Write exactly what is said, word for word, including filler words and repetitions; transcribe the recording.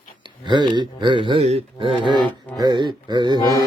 Hey, hey, hey, hey, hey, hey, hey, hey.